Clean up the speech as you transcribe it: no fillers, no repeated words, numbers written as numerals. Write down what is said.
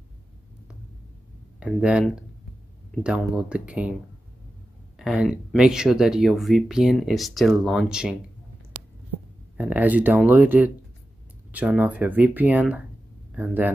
And then download the game and make sure that your VPN is still launching. And as you download it, turn off your VPN and then